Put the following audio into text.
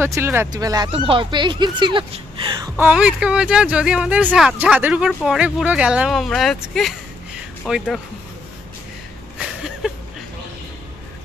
হচ্ছিল রাত্রিবেলা, এত ভয় পেয়ে গেছিল। অমিতকে বলছিলাম যদি আমাদের ছাদের উপর পড়ে পুরো গেলাম আমরা আজকে। ওই দেখো।